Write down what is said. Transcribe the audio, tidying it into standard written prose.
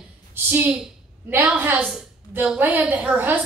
She now has the land that her husband.